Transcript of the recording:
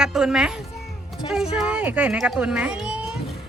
การ์ตูนไหม ใช่ใช่เคยเห็นในการ์ตูนไหม